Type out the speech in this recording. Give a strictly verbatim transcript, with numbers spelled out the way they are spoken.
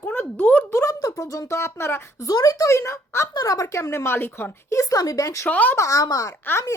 কোনো দূর দূরান্ত পর্যন্ত আপনারা জড়িতই না, আপনারা আবার কেমনে মালিক হন? ইসলামী ব্যাংক সব আমার, আমি।